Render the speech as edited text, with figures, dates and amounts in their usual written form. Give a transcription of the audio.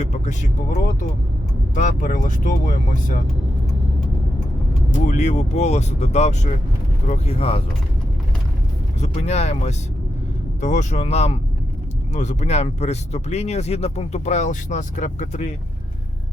Показчик повороту та перелаштовуємося у ліву полосу, додавши трохи газу. Зупиняємось, того що нам, ну, зупиняємо перед стоп-лінією згідно пункту правил 16.3.